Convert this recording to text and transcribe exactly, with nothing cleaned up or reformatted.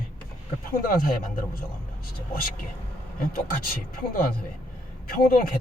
그러니까 평등한 사회 만들어 보자고 한번. 진짜 멋있게. 응? 똑같이 평등한 사회. 평등은 개.